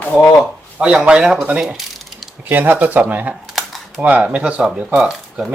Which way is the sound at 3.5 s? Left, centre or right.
Centre.